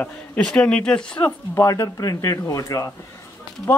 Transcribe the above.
इसके नीचे सिर्फ बॉर्डर प्रिंटेड होगा।